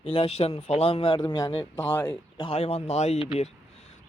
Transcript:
İlaçlarını falan verdim yani, daha hayvan daha iyi bir.